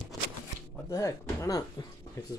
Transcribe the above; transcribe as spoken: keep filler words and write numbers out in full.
What the heck? Why not? Here's